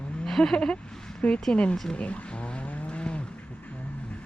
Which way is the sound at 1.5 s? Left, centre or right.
Left.